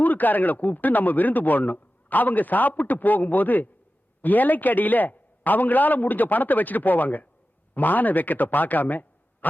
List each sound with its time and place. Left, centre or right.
0.0 s speech: left